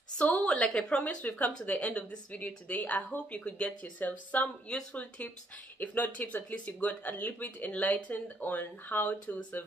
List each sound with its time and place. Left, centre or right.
0.2 s a woman's voice: centre
4.7 s a woman's voice: centre